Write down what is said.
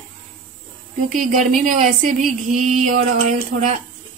क्योंकि गर्मी में वैसे भी घी और ऑयल थोड़ा।